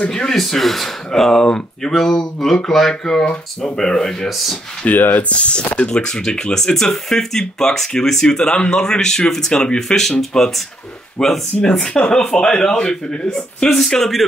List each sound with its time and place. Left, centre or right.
0.1 s speech: centre
4.8 s speech: left
5.3 s speech: left
9.8 s speech: centre
13.7 s speech: centre